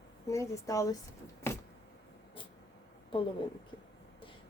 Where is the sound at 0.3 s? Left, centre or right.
Centre.